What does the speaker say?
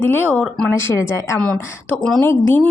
দিলে ওর মানে সেরে যায় এমন। তো অনেক দিনই।